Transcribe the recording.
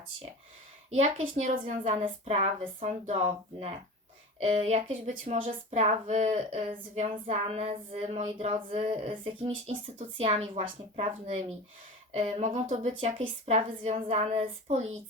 Się. Jakieś nierozwiązane sprawy sądowne, jakieś być może sprawy związane z, moi drodzy, z jakimiś instytucjami właśnie prawnymi. Mogą to być jakieś sprawy związane z policją.